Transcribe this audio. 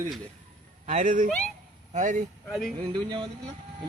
ആരത്? ആര്? നിന്റെ കുഞ്ഞാ വന്നിട്ടില്ല.